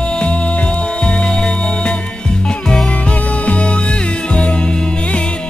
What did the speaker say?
Muy bonito.